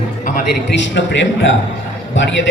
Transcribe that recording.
আমাদের কৃষ্ণ প্রেমটা বাড়িয়ে।